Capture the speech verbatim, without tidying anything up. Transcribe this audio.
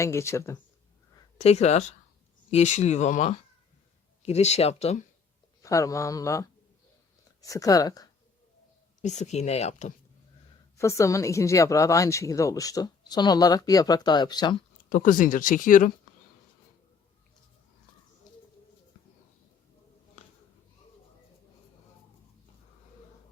Geçirdim. Tekrar yeşil yuvama giriş yaptım. Parmağımla sıkarak bir sık iğne yaptım. Fıstığımın ikinci yaprağı da aynı şekilde oluştu. Son olarak bir yaprak daha yapacağım. dokuz zincir çekiyorum.